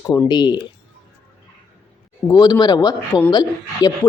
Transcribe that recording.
కోండి. గోధుమ రవ్వ పొంగల్ ఎప్పుడు.